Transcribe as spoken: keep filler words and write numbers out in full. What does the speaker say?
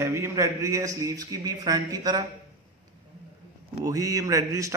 Heavy embroidery है sleeves की भी फ्रंट की तरह वही एम्ब्रॉयडरी।